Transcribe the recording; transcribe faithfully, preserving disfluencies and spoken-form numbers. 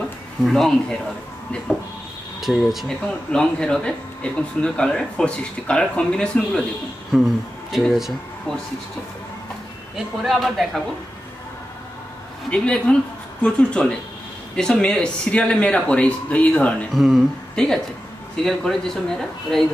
Long ঘের হবে, দেখুন। ঠিক আছে। এরকম লং ঘের হবে, এরকম সুন্দর কালারের four sixty. Colour কম্বিনেশনগুলো দেখুন। হুম, ঠিক আছে। Four sixty. এরপরে আবার দেখাবো যেগুলো এখন প্রচুর চলে, যেসব মেয়ে সিরিয়ালে মেয়েরা পরে এই ধরনের। হুম, ঠিক আছে, সিরিয়াল করে যেসব মেয়েরা ওরা এই।